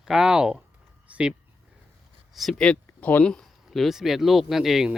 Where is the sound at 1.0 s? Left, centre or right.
Centre.